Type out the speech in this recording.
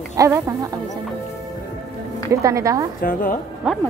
Evet, aha, alacağım. Bir tane daha. Bir tane daha. Var mı?